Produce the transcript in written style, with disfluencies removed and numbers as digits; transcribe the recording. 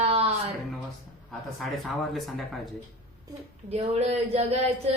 9:30 वाजता. आता 6:30 वाजले संध्याकाळचे. जेवढं जगायचं.